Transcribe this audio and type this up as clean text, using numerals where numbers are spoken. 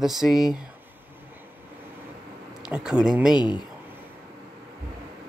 The sea, including me.